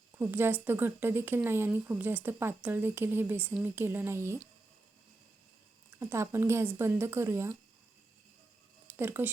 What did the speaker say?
खूप जास्त घट्ट देखील नाही आणि खूप जास्त पातळ देखील हे बेसन मी केलं नाही आहे. आता आपण गॅस बंद करूया. तर कशी